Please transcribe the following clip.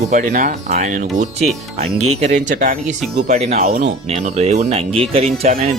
సిగ్గుపడినా, ఆయనను గూర్చి అంగీకరించటానికి సిగ్గుపడినా, అవును నేను దేవుణ్ణి అంగీకరించానని.